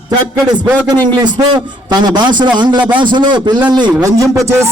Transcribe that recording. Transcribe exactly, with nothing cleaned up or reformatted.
చక్కటి spoken English తో తన భాషలో, ఆంగ్ల భాషలో పిల్లల్ని రంజింప చేస్తూ.